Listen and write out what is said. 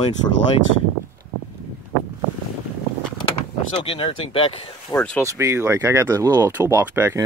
For the lights. I'm still getting everything back where it's supposed to be. Like, I got the little toolbox back in.